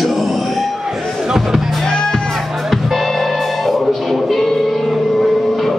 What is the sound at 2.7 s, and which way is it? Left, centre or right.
Music, centre.